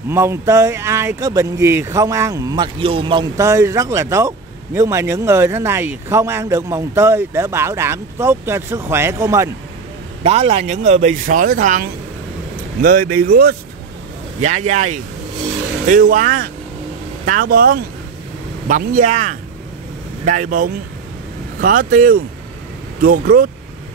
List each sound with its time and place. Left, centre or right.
0.1 s speech: centre
10.2 s a man's voice: right